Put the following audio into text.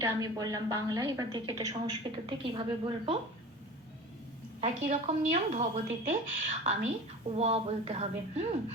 আমি বললাম বাংলায়, এবার দেখি এটা সংস্কৃততে কিভাবে বলবো। একই রকম নিয়ম, ভবতীতে আমি ওয়া বলতে হবে।